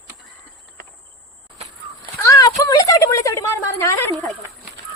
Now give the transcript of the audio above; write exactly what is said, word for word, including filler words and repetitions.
ആ, അപ്പൊ മുള്ളിച്ചവിട്ടി മുള്ളിച്ചവിട്ടി, മാറി മാറി, ഞാനാണ് നീ കളിക്കണം.